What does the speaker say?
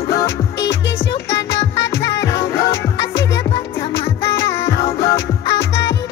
Ikishuka ndo hatari, asijepata madhara.